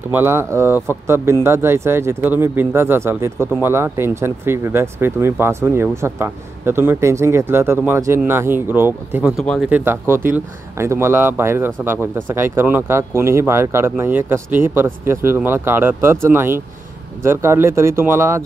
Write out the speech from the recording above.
तुम्हाला फक्त बिंदास जायचं आहे. जितकं तुम्ही बिंदास जाचाल तितकं तुम्हाला tension free, relax free तुम्ही पास होऊन येऊ शकता. जर तुम्ही टेन्शन घेतलं तर तुम्हाला जे नाही रोग ते पण तुम्हाला तिथे दाखवतील आणि तुम्हाला बाहेर जर असं दाखवतील. तसं काही करू नका. कोणीही बाहेर काढत नाही आहे. कसलीही परिस्थिती असली तुम्हाला काढतच नाही. जर काढले तरी तुम्हाला.